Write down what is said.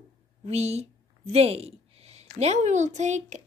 we, they. Now we will take